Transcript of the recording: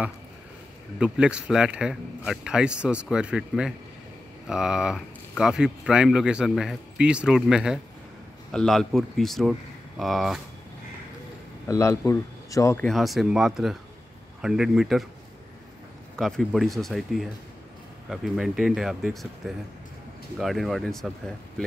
Duplex flat है 2800 square feet में, काफ़ी प्राइम लोकेशन में है, पीस रोड में है, लालपुर पीस रोड, लालपुर चौक यहाँ से मात्र 100 मीटर। काफ़ी बड़ी सोसाइटी है, काफ़ी मेंटेन्ड है, आप देख सकते हैं, गार्डन वार्डन सब है, प्ले।